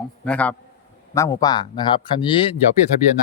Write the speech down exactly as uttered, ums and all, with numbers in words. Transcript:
นะครับ หน้าหมูป่านะครับคันนี้เดี๋ยวเปลี่ยนทะเบียนนะ